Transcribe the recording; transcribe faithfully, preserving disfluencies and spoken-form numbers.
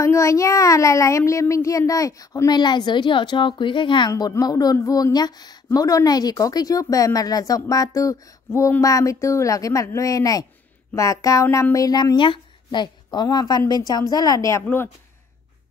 Mọi người nhá, lại là em Liên Minh Thiên đây. Hôm nay lại giới thiệu cho quý khách hàng một mẫu đôn vuông nhá. Mẫu đôn này thì có kích thước bề mặt là rộng ba mươi tư, vuông ba mươi tư là cái mặt loe này và cao năm mươi lăm nhá. Đây, có hoa văn bên trong rất là đẹp luôn.